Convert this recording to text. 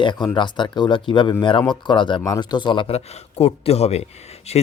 এখন রাস্তাগুলো কীভাবে মেরামত করা যায়, মানুষ তো চলাফেরা করতে হবে। সেই।